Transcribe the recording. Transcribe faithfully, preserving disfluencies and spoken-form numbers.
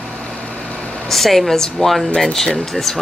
Same as one mentioned, this one.